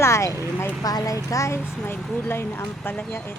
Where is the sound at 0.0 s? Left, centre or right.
Left.